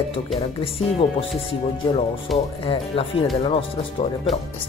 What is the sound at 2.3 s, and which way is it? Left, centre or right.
Speech, centre.